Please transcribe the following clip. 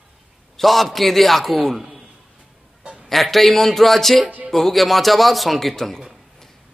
সব কেঁদে আকুল। একটাই মন্ত্র আছে, প্রভুকে বাঁচাবার সংকীর্তন কর।